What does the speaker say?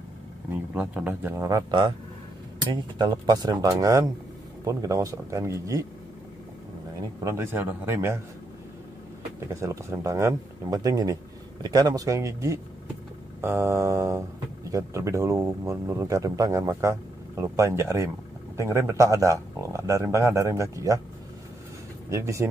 Ini kebetulan contoh jalan rata. Ini kita lepas rem tangan, pun kita masukkan gigi. Nah, ini kebetulan tadi saya udah rem ya. Ketika saya lepas rem tangan, yang penting ini, ketika Anda masukkan gigi, jika terlebih dahulu menurunkan rem tangan, maka lupa injak rem. Penting rem tetap ada. Kalau nggak ada rem tangan, ada rem kaki ya. Jadi di sini.